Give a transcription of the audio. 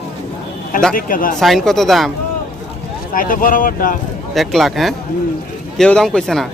Sign কত দাম? তাই তো বরাবর 1 লাখ। হ্যাঁ, কেউ দাম কইছে না?